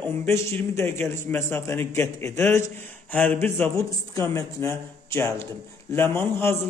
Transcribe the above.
15-20 dəqiqəlik məsafəni qət edərək hərbi zavod istiqamətinə gəldim. Ləmanın hazırladığı.